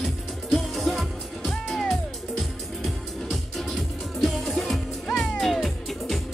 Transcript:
Козак! Козак!